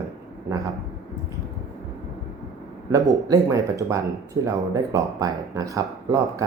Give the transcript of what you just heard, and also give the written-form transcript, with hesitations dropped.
นะครับ ระบุเลขไมล์ปัจจุบันที่เราได้กรอกไปนะครับ รอบการ